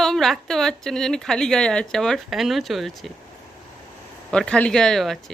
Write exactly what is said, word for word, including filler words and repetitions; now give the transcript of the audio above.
রাখতে পারছে না, যেন খালি গায়ে আছে, আবার ফ্যানও চলছে, আবার খালি গায়েও আছে।